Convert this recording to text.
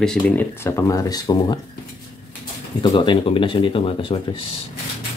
378 sa Pamares kumuha. Ito, gawa tayo ng kombinasyon dito mga kaswertres.